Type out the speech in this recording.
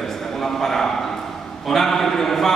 Con apparati, con archi trionfanti.